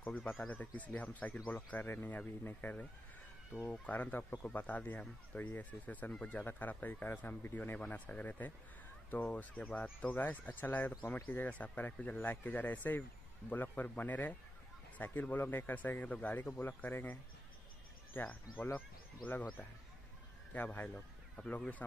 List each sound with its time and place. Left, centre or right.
0.0 s speech: left
20.5 s speech: left